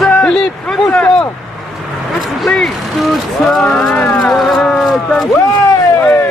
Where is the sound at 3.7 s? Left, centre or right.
Left.